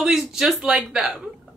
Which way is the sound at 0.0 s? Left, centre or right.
Centre.